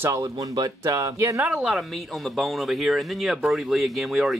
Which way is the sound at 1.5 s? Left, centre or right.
Centre.